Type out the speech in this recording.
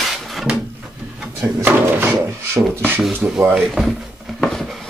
Take this off, show what the shoes look like.